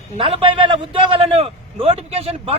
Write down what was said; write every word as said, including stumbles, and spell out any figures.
నలభై వేల ఉద్యోగాలను నోటిఫికేషన్.